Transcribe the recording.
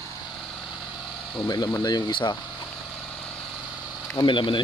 Oh, may laman na yung isa. Ah, may laman na.